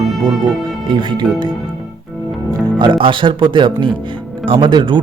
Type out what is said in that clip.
বলবো এই ভিডিওতে। আর আসার পথে আপনি আমাদের রুট।